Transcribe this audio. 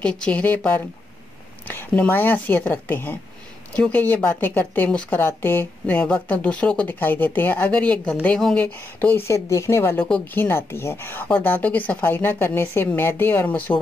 के चेहरे पर नुमायाँ हैसियत रखते हैं, क्योंकि ये बातें करते मुस्कुराते वक्त दूसरों को दिखाई देते हैं। अगर ये गंदे होंगे तो इसे देखने वालों को घिन आती है और दांतों की सफाई न करने से मैदे और मसूड़ों।